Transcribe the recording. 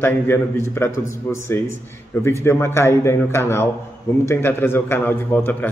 Tá enviando vídeo para todos vocês. Eu vi que deu uma caída aí no canal. Vamos tentar trazer o canal de volta para